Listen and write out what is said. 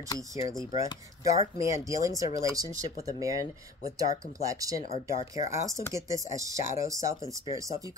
Here, Libra. Dark man, dealings or relationship with a man with dark complexion or dark hair. I also get this as shadow self and spirit self. You